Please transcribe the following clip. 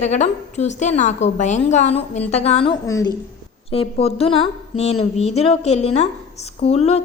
తిరగడం చూస్తే నాకు భయంగానూ, వింతగానూ వుంది. రేపొద్దున నేను వీధిలో కెళ్ళినా, స్కూల్లో.